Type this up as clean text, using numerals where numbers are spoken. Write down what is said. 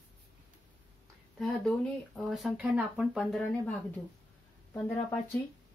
तर ह्या दोन्ही संख्यांना आपण 15ने भाग देऊ. 15 पाची.